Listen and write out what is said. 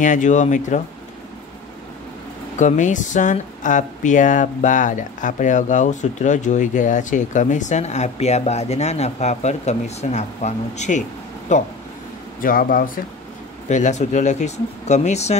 અહીંયા જુઓ મિત્રો, કમિશન આપ્યા બાદ, આપણે અગાઉ સૂત્ર જોઈ ગયા છે, કમિશન આપ્યા બાદના નફા પર કમિશન આપવાનું છે. તો જવાબ આવશે, પહેલાં સૂત્ર લખીશું, કમિશન.